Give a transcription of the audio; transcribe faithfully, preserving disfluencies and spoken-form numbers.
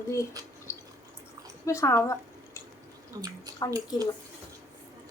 ดี ไม่คาวละ ข้าวนี้กินละ